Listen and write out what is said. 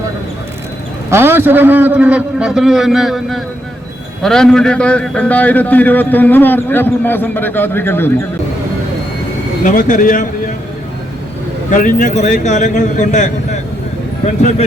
ആ ശതമാനത്തിലുള്ള വർധന തന്നെ വരാൻ വേണ്ടിയിട്ട് 2021 മാർച്ച് ഏപ്രിൽ മാസം വരെ കാത്തിരിക്കേണ്ടി വന്നു. നമുക്കറിയാം, കഴിഞ്ഞ കുറേ കാലങ്ങൾ കൊണ്ട് പെൻഷൻ.